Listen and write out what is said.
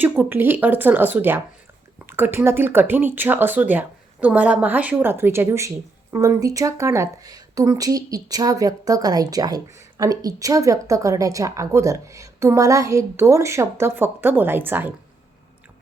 कुठलीही अडचण असू द्या, कठीणातील कठीण इच्छा असू द्या, तुम्हाला महाशिवरात्रीच्या दिवशी नंदीच्या कानात तुमची इच्छा व्यक्त करायची आहे आणि इच्छा व्यक्त करण्याच्या अगोदर तुम्हाला हे दोन शब्द फक्त बोलायचं आहे.